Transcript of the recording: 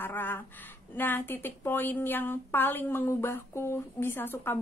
Nah, titik poin yang paling mengubahku bisa suka